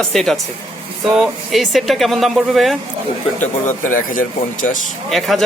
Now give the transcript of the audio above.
Set আছে। তো এই সেটটা কেমন দাম পড়বে ভাইয়া? উপরেরটা পড়বে আপনার 1050। 1000।